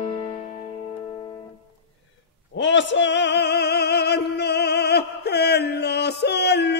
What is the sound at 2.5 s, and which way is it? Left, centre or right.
Music, left.